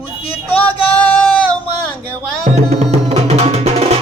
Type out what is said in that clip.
तो ग मांगवाडा.